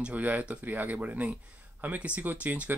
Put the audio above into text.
हो जाए तो फिर ये आगे बढ़े। नहीं, हमें किसी को चेंज करने।